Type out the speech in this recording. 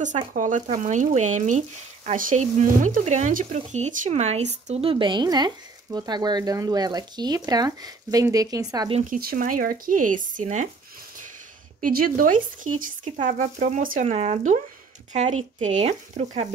Sacola tamanho M, achei muito grande pro kit, mas tudo bem, né? Vou estar guardando ela aqui pra vender, quem sabe, um kit maior que esse, né? Pedi dois kits que tava promocionado, Karité pro cabelo.